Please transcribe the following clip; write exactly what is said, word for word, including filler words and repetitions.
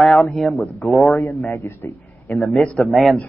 Crown Him with glory and majesty. In the midst of man's